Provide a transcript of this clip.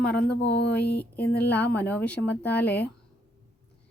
മറന്നുപോയി എന്നുള്ള ആ മനോവിഷമത്താൽ.